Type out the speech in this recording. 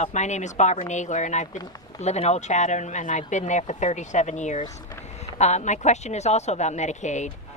My name is Barbara Nagler, and I've been living in Old Chatham, and I've been there for 37 years. My question is also about Medicaid.